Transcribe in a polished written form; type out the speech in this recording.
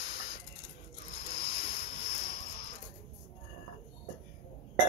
(no speech)